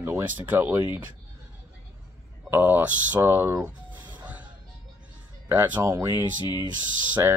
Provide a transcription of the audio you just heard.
The Winston Cup League. So that's on Wednesdays, Saturdays.